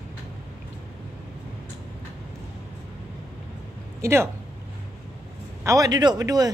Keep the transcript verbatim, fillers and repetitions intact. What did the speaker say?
Hidup. Awak duduk berdua.